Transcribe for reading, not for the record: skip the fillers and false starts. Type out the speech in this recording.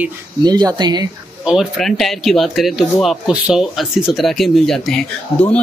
मिल जाते हैं। और फ्रंट टायर की बात करें तो वो आपको 100/80/17 के मिल जाते हैं। दोनों।